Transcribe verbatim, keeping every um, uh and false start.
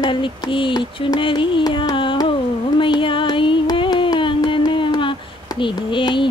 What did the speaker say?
ललकी चुनरिया हो मैया आई है अंगनवा, लिहे।